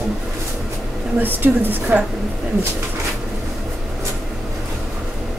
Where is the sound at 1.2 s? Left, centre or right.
Right.